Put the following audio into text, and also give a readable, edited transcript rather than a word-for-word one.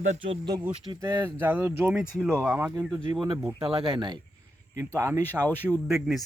14 গোষ্ঠীতে যাদের জমি ছিল, আমার কিন্তু জীবনে ভুট্টা লাগাই নাই, কিন্তু আমি সাহসী উদ্যোগ নিছি।